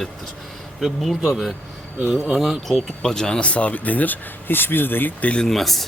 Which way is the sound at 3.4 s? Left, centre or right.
Left.